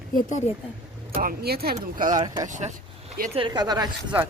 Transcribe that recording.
Yeter yeter. Tamam, yeterdi bu kadar arkadaşlar. Yeteri kadar açtı zaten.